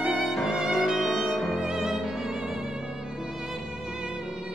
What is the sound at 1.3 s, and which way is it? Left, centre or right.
Music, centre.